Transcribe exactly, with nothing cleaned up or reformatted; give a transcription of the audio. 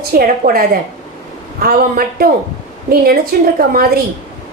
எடை போடாத. அவன் மட்டும் நீ நினச்சிட்டு இருக்க மாதிரி.